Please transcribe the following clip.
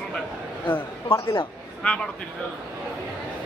പടത്തിനോ? ആ, പടത്തിന്.